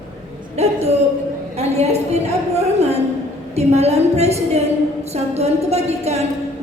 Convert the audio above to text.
Datuk Alias bin Abdul Rahman, Timbalan Presiden Persatuan Kebajikan.